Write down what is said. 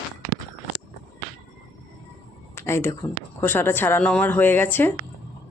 এই দেখুন, খোসাটা ছাড়ানো আমার হয়ে গেছে।